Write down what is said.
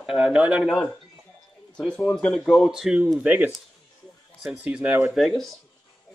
9.99. So this one's going to go to Vegas, since he's now at Vegas.